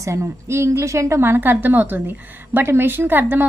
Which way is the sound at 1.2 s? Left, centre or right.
Right.